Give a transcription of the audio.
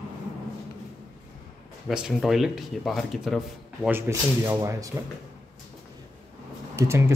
Western toilet, ये बाहर की तरफ वॉश बेसिन दिया हुआ है इसमें। किचन के।